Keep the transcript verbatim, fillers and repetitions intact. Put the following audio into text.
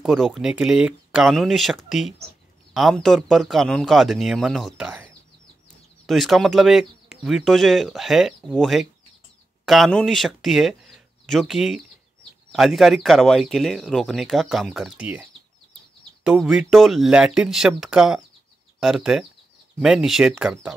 को रोकने के लिए एक कानूनी शक्ति, आमतौर पर कानून का अधिनियमन होता है। तो इसका मतलब एक वीटो जो है वो है कानूनी शक्ति है जो कि आधिकारिक कार्रवाई के लिए रोकने का काम करती है। तो वीटो लैटिन शब्द का अर्थ है मैं निषेध करता हूँ।